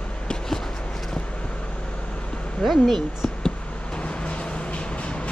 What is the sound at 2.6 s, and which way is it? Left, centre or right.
Speech, centre.